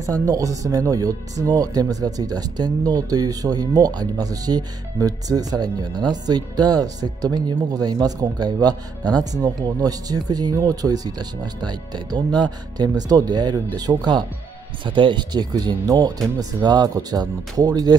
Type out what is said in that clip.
さんのおすすめの4つの天むすがついた四天王という商品もありますし、6つ、さらには7つといったセットメニューもございます。今回は7つの方の七福神をチョイスいたしました。一体どんな天むすと出会えるんでしょうか。さて、七福神の天むすがこちらの通りで